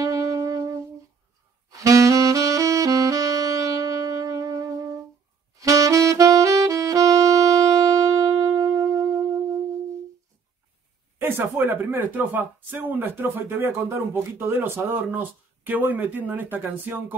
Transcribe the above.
Esa fue la primera estrofa. Segunda estrofa, y te voy a contar un poquito de los adornos que voy metiendo en esta canción.